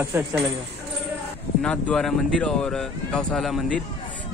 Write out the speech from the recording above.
सबसे अच्छा लगा। नाथद्वारा मंदिर और गौशाला मंदिर।